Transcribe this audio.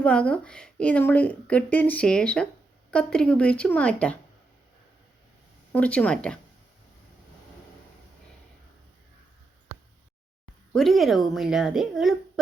ഭാഗം ഈ നമ്മൾ കെട്ടിയതിന് ശേഷം കത്രിക ഉപയോഗിച്ച് മാറ്റാം, മുറിച്ച് മാറ്റാം. ഒരു ചിലവുമില്ലാതെ.